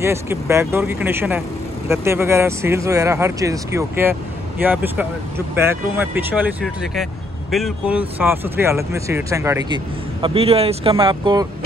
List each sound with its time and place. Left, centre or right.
0.0 s speech: centre